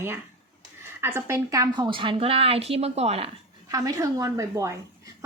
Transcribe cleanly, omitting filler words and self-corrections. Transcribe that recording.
อะ อาจจะเป็นกรรมของฉันก็ได้ที่เมื่อก่อนอะทำให้เธองอนบ่อยๆ